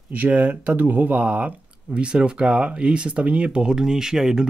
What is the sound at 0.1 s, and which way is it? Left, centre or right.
Speech, right.